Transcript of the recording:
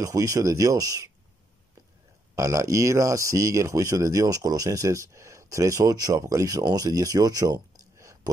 El juicio de Dios. A la ira sigue el juicio de Dios. Colosenses 3:8, Apocalipsis 11:18. Por